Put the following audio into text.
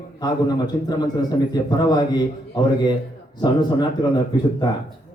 ಹಾಗೂ ನಮ್ಮ ಚಿಂತನ ಮಂಥನ ಸಮಿತಿಯ ಪರವಾಗಿ ಅವರಿಗೆ ಶರಣು ಶರಣಾರ್ಥಿಗಳನ್ನು ಅರ್ಪಿಸುತ್ತಾ.